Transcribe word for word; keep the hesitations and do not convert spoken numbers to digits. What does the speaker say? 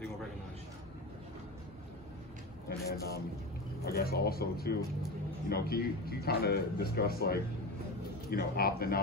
They're gonna recognize you. And then um, I guess also too, you know, can you, can you kind of discuss like, you know, opting out?